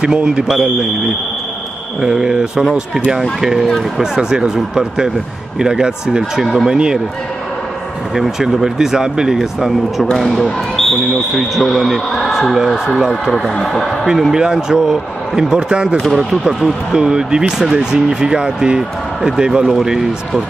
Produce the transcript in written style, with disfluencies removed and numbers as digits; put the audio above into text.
Mondi paralleli. Sono ospiti anche questa sera sul parterre i ragazzi del Centro Maniere, che è un centro per disabili, che stanno giocando con i nostri giovani sull'altro campo. Quindi un bilancio importante soprattutto dal punto di vista dei significati e dei valori sportivi.